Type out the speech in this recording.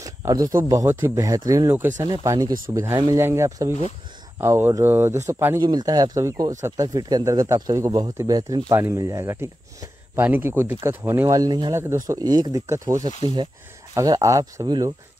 और दोस्तों बहुत ही बेहतरीन लोकेशन है, पानी की सुविधाएं मिल जाएंगे आप सभी को। और दोस्तों पानी जो मिलता है आप सभी को 70 फीट के अंतर्गत आप सभी को बहुत ही बेहतरीन पानी मिल जाएगा, ठीक है। पानी की कोई दिक्कत होने वाली नहीं है। हालांकि दोस्तों एक दिक्कत हो सकती है अगर आप सभी लोग